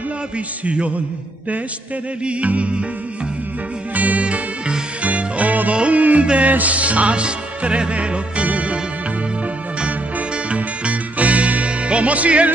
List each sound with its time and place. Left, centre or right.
0.7 s music: right
2.2 s music: right
3.9 s music: right
9.8 s music: right